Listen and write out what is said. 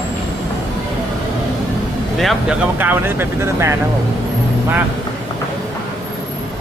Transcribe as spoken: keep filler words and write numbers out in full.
นี่ครับ เดี๋ยวกรรมการวันนี้จะเป็นปีเตอร์แมนนะครับผม มา